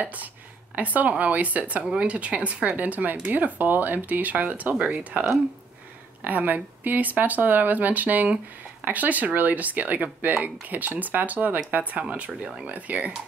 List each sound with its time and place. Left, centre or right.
0.0 s speech: right
6.2 s speech: right